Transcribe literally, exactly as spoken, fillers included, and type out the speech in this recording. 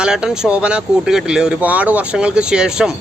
ലാലേട്ടൻ ശോഭന കൂട്ടുകെട്ടിൽ ഒരുപാട് വർഷങ്ങൾക്ക് ശേഷം.